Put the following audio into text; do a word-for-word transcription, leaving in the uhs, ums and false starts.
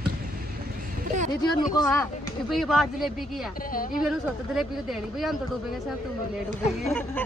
दीदी और नुको हाँ ये भाई बात जलेबी की है, ये भी सोचते जलेबी तो देनी भाई, हम तो डूबेंगे सब तुम ले डूबेंगे।